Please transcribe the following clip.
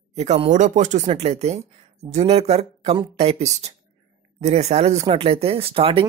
ఇక మూడో పోస్ట్ చూసినట్లయితే junior clerk cum typist. దీనికి శాలరీ చూసుకున్నట్లయితే స్టార్టింగ్.